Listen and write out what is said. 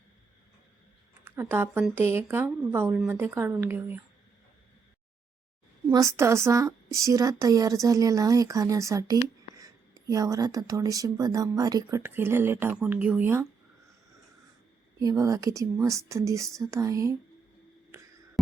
आता आपण ते एका बाउलमध्ये काढून घेऊया. मस्त असा शिरा तयार झालेला आहे खाण्यासाठी. यावर आता थोडेसे बदाम बारीक कट केलेले टाकून घेऊया. हे बघा किती मस्त दिसत आहे.